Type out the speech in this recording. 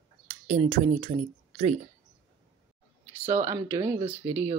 in 2023. So I'm doing this video